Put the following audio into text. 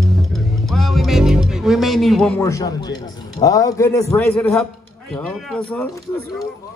Well, we may need one more shot of Jameson. Oh, goodness, Ray's gonna help us out this one.